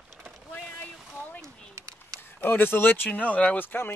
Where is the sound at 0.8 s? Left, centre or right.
Left.